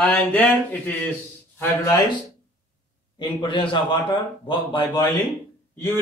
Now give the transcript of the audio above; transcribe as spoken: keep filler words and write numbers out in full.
And then it is hydrolyzed in presence of water by boiling. You